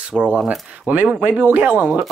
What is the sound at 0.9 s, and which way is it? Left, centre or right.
Speech, right.